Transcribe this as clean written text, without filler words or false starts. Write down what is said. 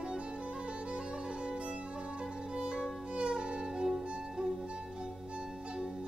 (no speech)